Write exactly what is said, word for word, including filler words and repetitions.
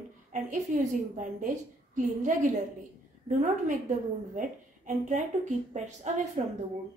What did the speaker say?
And if using bandage, clean regularly. Do not make the wound wet and try to keep pets away from the wound.